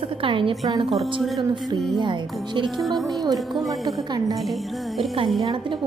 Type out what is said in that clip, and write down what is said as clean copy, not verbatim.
ഒക്കെ കഴിഞ്ഞപ്പോഴാണ് കുറച്ചെങ്കിലും ഒന്ന് ഫ്രീ ആയത്. ശരിക്കും പറഞ്ഞാൽ ഈ ഒരുക്കവും മട്ടൊക്കെ കണ്ടാൽ ഒരു കല്യാണത്തിന്.